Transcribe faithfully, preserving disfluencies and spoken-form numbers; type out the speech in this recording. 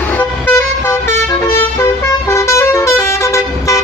(no speech)